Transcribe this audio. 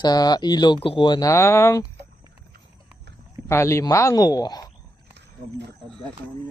Sa ilog kukuha ng alimango.